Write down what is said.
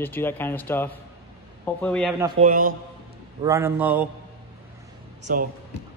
Just do that kind of stuff. Hopefully we have enough oil. We're running low. So.